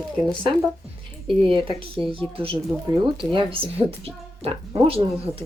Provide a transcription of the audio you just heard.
На себе. І так я її дуже люблю, то я візьму дві. Так, можна.